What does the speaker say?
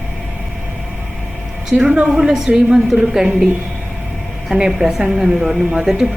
చిరునవ్వుల శ్రీమంతులు కండి అనే ప్రసంగంలోని మొదటి